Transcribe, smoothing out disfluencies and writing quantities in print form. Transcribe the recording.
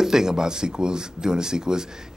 Thing about sequels, doing a sequel is